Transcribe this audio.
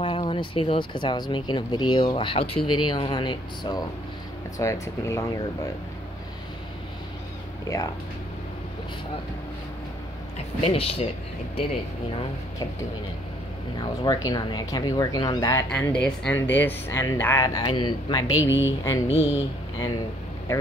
While, honestly, though, because I was making a video, a how-to video on it, so that's why it took me longer, but yeah. Fuck. I finished it. I did it, you know, kept doing it. And I was working on it. I can't be working on that and this and this and that and my baby and me and